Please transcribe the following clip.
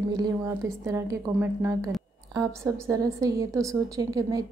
मिली हूँ, आप इस तरह के कमेंट ना करें। आप सब ज़रा से ये तो सोचें कि मैं।